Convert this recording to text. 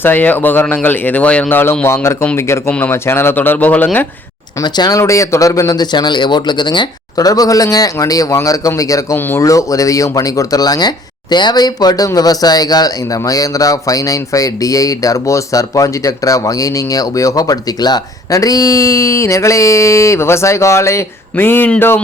விவசாய உபகரணங்கள் எதுவாக இருந்தாலும் வாங்கறக்கும் விற்கிறக்கும் நம்ம சேனலை தொடர்பு கொள்ளுங்க. நம்ம சேனலுடைய தொடர்பு வந்து சேனல் எபோட்டில் இருக்குதுங்க. தொடர்பு கொள்ளுங்க. வண்டியை வாங்கறக்கும் விற்கிறக்கும் முழு உதவியும் பண்ணி கொடுத்துடலாங்க. தேவைப்படும் விவசாயிகள் இந்த மகேந்திரா 595 DI turbo Sarpanch டிராக்டரை வாங்கி நீங்கள் உபயோகப்படுத்திக்கலாம். நன்றி நேர்களே. விவசாயிகளை மீண்டும்.